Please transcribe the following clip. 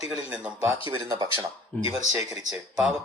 കുട്ടികളിൽ നിന്നും ബാക്കി വരുന്ന ഭക്ഷണം ഇവർ ശേഖരിച്ച്.